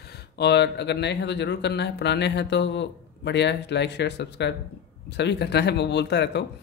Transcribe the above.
और अगर नए हैं तो ज़रूर करना है, पुराने हैं तो बढ़िया है, like share subscribe सभी करना है, मैं बोलता रहता हूँ।